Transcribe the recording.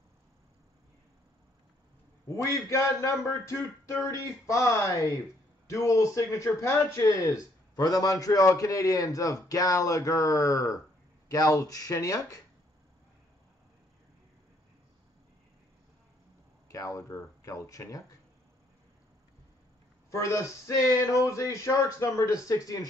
We've got number 235, dual signature patches for the Montreal Canadiens of Gallagher Galchenyuk. Gallagher Galchenyuk. For the San Jose Sharks, number to 60 and